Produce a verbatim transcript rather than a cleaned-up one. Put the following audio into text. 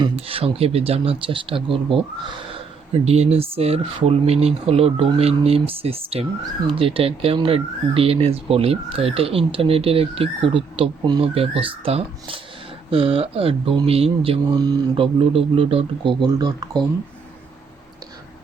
সংক্ষেপে জানার চেষ্টা করব। ডিএনএস এর ফুল মিনিং হলো domain name system, যেটাকে আমরা ডিএনএস বলি। তো এটা ইন্টারনেটের একটি গুরুত্বপূর্ণ ব্যবস্থা। ডোমেইন যেমন W W dot Google dot com.